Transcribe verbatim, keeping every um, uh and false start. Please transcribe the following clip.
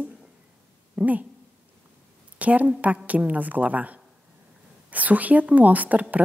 Не. Керн пак кимна с глава. Сухият му остър пръст.